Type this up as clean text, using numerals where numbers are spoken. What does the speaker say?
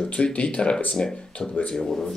ついていたらですね、特別養護老